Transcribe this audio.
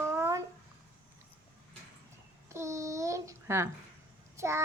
2, 3, 4.